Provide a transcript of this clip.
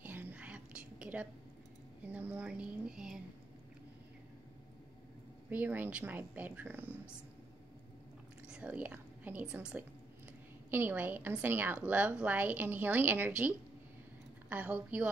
And I have to get up in the morning and rearrange my bedrooms. So yeah, I need some sleep. Anyway, I'm sending out love, light, and healing energy. I hope you